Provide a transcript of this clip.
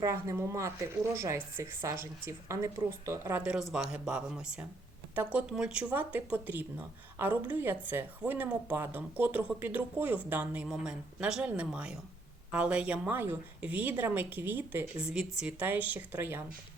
Прагнемо мати урожай з цих саджанців, а не просто ради розваги бавимося. Так от мульчувати потрібно, а роблю я це хвойним опадом, котрого під рукою в даний момент, на жаль, не маю. Але я маю відрами квіти з відцвітаючих троянд.